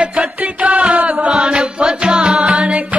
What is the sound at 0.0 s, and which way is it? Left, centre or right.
Music, right.